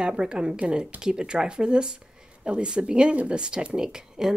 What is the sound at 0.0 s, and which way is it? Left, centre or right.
Speech, centre.